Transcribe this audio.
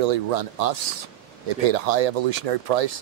Really run us. They paid a high evolutionary price.